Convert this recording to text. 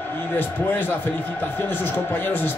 Y después la felicitación de sus compañeros.